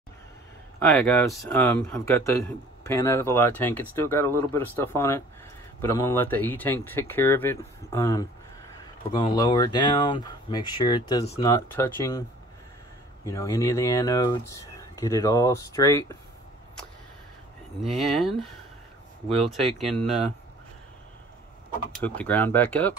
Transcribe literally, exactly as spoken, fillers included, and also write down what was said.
Alright guys, um, I've got the pan out of the light tank. It's still got a little bit of stuff on it, but I'm gonna let the E-tank take care of it. Um, we're gonna lower it down, make sure it does not touching, you know, any of the anodes. Get it all straight. And then we'll take and uh, hook the ground back up.